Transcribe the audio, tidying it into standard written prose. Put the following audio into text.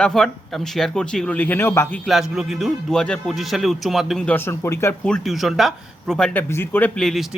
ফটাফট আমি শেয়ার করছি, এগুলো লিখে নিও। বাকি ক্লাসগুলো কিন্তু 2025 সালে উচ্চ মাধ্যমিক দর্শন পরীক্ষার ফুল টিউশনটা প্রোফাইলটা ভিজিট করে প্লে লিস্টে।